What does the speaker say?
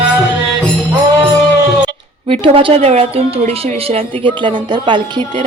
विठोबाच्या देवळातून थोडीशी विश्रांती घेतल्यानंतर पालखी ते.